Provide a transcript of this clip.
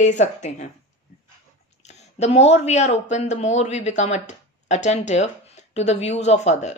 दे सकते हैं। The more we are open, the more we become attentive to the views of other.